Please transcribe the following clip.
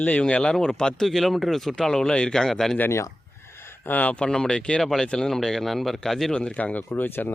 இல்லை, இவங்க எல்லோரும் ஒரு 10 கிலோமீட்டர் சுற்றளவில் இருக்காங்க தனித்தனியாக. அப்புறம் நம்முடைய கீரப்பாளையத்துலேருந்து நம்முடைய நண்பர் கதிர் வந்திருக்காங்க, குழுவை சேர்ந்த.